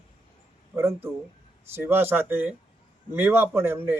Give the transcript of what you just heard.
પરંતુ સેવા સાથે મેવા પણ એમને.